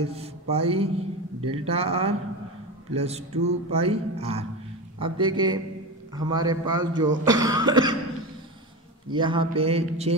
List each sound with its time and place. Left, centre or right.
0.0 s speech: centre
9.1 s speech: centre